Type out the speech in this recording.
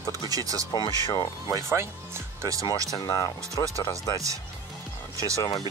Подключиться с помощью Wi-Fi, то есть вы можете на устройство раздать через свое мобильное.